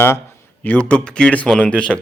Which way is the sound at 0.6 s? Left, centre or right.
Centre.